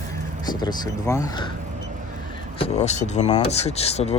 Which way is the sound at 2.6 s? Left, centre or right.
Centre.